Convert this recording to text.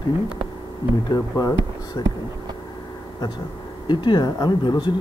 Meter per second. আচ্ছা, এতিয়া আমি ভেলচিটি।